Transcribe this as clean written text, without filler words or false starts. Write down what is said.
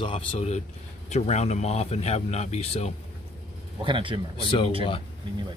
Off, so to round them off and have them not be so. What kind of trimmer? What do you mean trimmer? What do you mean by